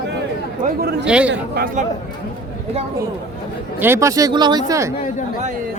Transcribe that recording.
এই পাশে এগুলা হয়েছে?